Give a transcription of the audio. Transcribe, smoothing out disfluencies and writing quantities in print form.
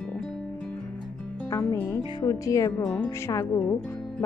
আমি সুজি এবং সাগু।